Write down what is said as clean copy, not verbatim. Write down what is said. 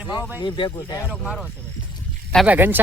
નહીં ભેગું થાય. ડાયલોગ મારો છે ભાઈ. હા ભાઈ, ઘનશ્યામ.